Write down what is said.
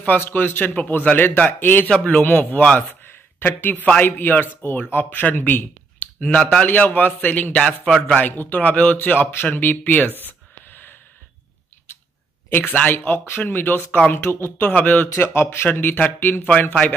First question প্রপোজালের, the age of Lomov was 35 years old, option B. Natalia was selling dash for drying, উত্তর হবে হচ্ছে option B, pears. XI, Oxen Meadows come to, উত্তর হবে হচ্ছে option D, 13.5।